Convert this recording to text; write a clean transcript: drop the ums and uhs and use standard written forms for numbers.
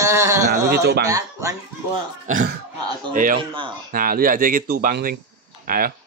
那你去做梦。会哦，啊，你来这去拄梦先，来哦。